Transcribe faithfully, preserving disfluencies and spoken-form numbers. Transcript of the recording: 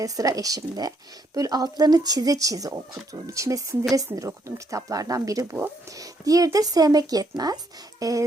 Sıra Eşimde. Böyle altlarını çize çize okuduğum, içime sindire sindire okuduğum kitaplardan biri bu. Diğeri de Sevmek Yetmez. E,